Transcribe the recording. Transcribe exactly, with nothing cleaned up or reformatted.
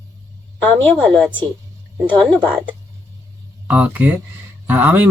আমিও ভালো আছি, ধন্যবাদ। ওকে, আমি।